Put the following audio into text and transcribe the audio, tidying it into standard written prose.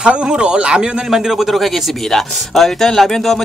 다음으로 라면을 만들어 보도록 하겠습니다. 일단 라면도 한번.